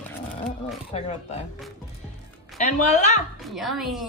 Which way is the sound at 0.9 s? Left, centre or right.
Centre.